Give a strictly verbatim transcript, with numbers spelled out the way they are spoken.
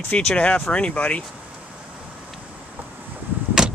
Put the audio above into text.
Feature to have for anybody.